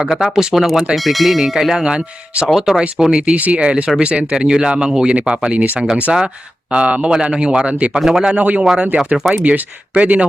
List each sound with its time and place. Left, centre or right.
0.2 s speech: centre
6.7 s speech: centre
7.9 s speech: centre
8.3 s speech: centre